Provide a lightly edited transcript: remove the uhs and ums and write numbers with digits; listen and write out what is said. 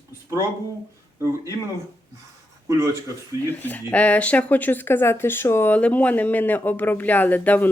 Спробував, іменно в кульочках стоїть тоді. Ще хочу сказати, що лимони ми не обробляли давно.